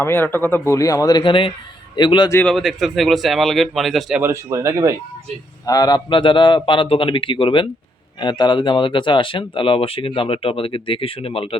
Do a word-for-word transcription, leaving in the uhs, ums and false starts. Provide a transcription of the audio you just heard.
আমি আর একটা কথা বলি, আমাদের এখানে এগুলা যেভাবে দেখতে পাচ্ছেন এগুলো হচ্ছে অ্যামালগেট, মানে জাস্ট এভারেজ সুপারি নাকি ভাই? জি। আর আপনারা যারা পানার দোকানে বিক্রি করবেন, তারা যদি আমাদের কাছে আসেন তাহলে অবশ্যই কিন্তু আমরা একটু আপনাদেরকে দেখে শুনে মালটা।